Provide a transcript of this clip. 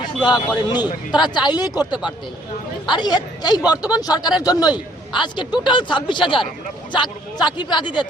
সুরাহা করেননি, তারা চাইলেই করতে পারতেন। আর এই বর্তমান সরকারের জন্যই আজকে টোটাল 26,000 চাকরি প্রার্থীদের।